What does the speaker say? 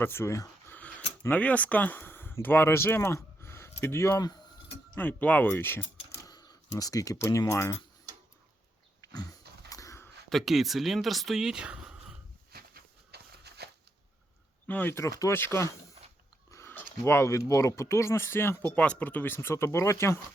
Працює. Навіска, два режима, підйом, ну і плаваючі, наскільки понімаю. Такий циліндр стоїть. Ну і трьохточка. Вал відбору потужності по паспорту 800 оборотів.